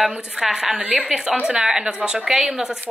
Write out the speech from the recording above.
Moeten vragen aan de leerplichtambtenaar. En dat was oké, omdat het voor